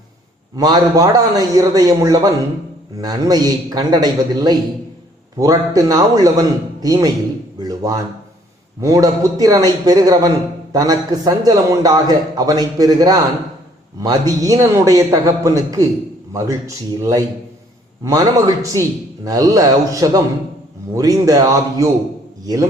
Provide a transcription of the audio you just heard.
மாறுபாடான இருதயமுள்ளவன் நன்மையை கண்டடைவதில்லை, புரட்டு நாவுள்ளவன் தீமையில் விழுவான். மூட புத்திரனை பெறுகிறவன் தனக்கு சஞ்சலம் உண்டாக அவனை பெறுகிறான். மதியீனனுடைய தகப்பனுக்கு மகிழ்ச்சி இல்லை. மனமகிழ்ச்சி நல்ல ஔஷதம், முறிந்த ஆவியோ எலும்பு.